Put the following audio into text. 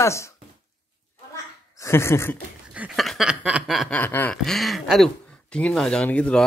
Aduh, dingin lah, jangan gitu loh.